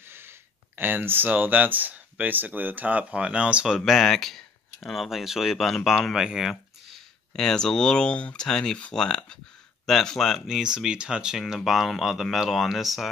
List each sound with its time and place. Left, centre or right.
0.0 s speech: right
3.6 s speech: centre
4.1 s speech: centre
7.3 s speech: centre
8.5 s speech: centre
10.5 s speech: centre
11.3 s speech: centre